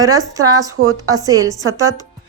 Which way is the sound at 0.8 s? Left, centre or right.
Right.